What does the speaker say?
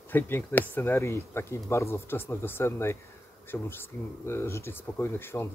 Tej pięknej scenerii, takiej bardzo wczesnowiosennej. Chciałbym wszystkim życzyć spokojnych świąt.